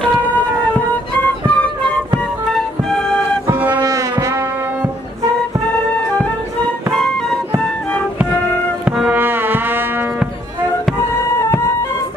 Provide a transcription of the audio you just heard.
(no speech)